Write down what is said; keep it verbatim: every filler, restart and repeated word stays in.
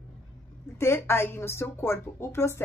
Ter aí no seu corpo o processo.